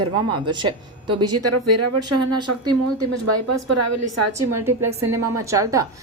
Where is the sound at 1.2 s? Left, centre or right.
Right.